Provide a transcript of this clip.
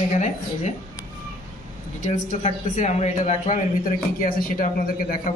এখানে এই যে ডিটেলসটা থাকতেছে, আমরা এটা রাখলাম, এর ভিতরে কি কি আছে সেটা আপনাদেরকে দেখাবো।